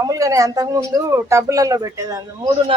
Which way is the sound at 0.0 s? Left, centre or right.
Centre.